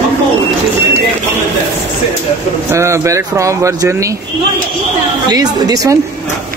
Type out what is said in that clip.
Wallet from World Journey. Please, this one.